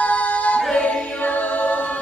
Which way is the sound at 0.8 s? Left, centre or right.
Left.